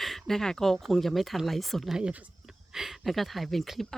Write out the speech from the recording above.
นะคะ ก็คงจะไม่ทันไลฟ์สดนะคะ แล้วก็ถ่ายเป็นคลิป